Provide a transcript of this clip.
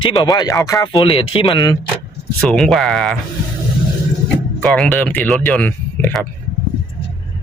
ที่แบบว่าเอาค่า flow rate ที่มัน สูงกว่า กรองเดิมติดรถยนต์นะครับ